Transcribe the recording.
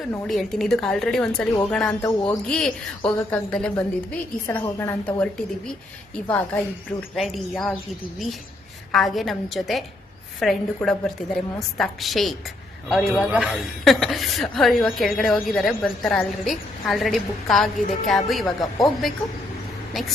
ನೋಡಿ ಹೇಳ್ತೀನಿ. ಇದಕ್ಕೆ ಆಲ್ರೆಡಿ ಒಂದ್ಸಲಿ ಹೋಗೋಣ ಅಂತ ಹೋಗಿ ಹೋಗೋಕ್ಕಾಗ್ದಲ್ಲೇ ಬಂದಿದ್ವಿ. ಈ ಸಲ ಹೋಗೋಣ ಅಂತ ಹೊರಟಿದ್ದೀವಿ. ಇವಾಗ ಇಬ್ಬರು ರೆಡಿ ಆಗಿದ್ದೀವಿ. ಹಾಗೆ ನಮ್ಮ ಜೊತೆ ಫ್ರೆಂಡು ಕೂಡ ಬರ್ತಿದ್ದಾರೆ, ಮುಸ್ತಾಕ್ ಶೇಖ್. ಅವ್ರು ಇವಾಗ ಕೆಳಗಡೆ ಹೋಗಿದ್ದಾರೆ, ಬರ್ತಾರೆ. ಆಲ್ರೆಡಿ ಬುಕ್ ಆಗಿದೆ ಕ್ಯಾಬ್. ಇವಾಗ ಹೋಗಬೇಕು. ನೆಕ್ಸ್ಟ್.